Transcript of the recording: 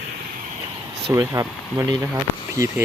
สวัสดีครับ วันนี้นะครับ พีเพ